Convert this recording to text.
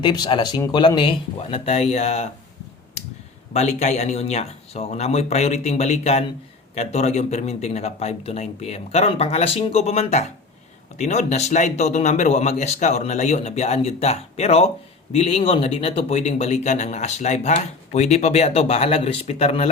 Tips, alas 5 lang ni, wa na tay balikay ani unya. So kung namoy priority balikan, kadto ra gyud perminting naka 5 to 9 PM. Karon pang alas 5 pa man ta. Tinuod na slide to itong number, wa mag-SK or nalayo, nabiyaan gyud ta. Pero dili ingon nga di na to pwedeng balikan ang naas live ha. Pwede pa biya to, bahalag respetar na.